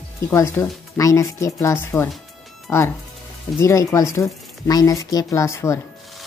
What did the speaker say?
Equals to minus k plus 4 or 0 equals to minus k plus 4.